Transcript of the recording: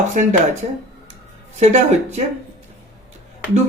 অপশানটা আছে সেটা হচ্ছে।